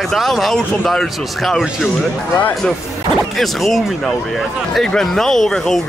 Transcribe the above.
Daarom hou ik van Duitsers, goud, jongen. Waar de f is Romy nou weer? Ik ben nou alweer Romy.